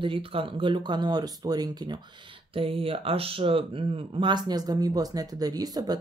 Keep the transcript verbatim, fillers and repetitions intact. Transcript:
Daryt, ką, galiu, ką noriu su tuo rinkiniu. Tai aš masinės gamybos neatidarysiu, bet.